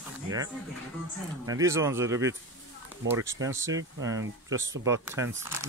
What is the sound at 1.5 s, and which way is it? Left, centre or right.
Speech, centre.